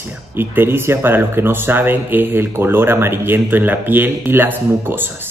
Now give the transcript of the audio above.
Ictericia, para los que no saben, es el color amarillento en la piel y las mucosas.